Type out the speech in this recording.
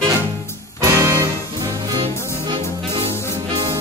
(no speech)